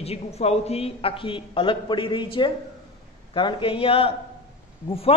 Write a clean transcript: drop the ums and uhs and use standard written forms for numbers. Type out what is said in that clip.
બીજી ગુફાઓથી આખી અલગ પડી રહી છે, કારણ કે અહીંયા ગુફા.